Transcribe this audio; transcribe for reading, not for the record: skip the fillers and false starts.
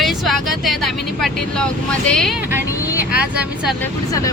स्वागत आहे दामिनी पाटील व्लॉगमध्ये. आणि आज आम्ही चाललोय, कुठे चाललोय?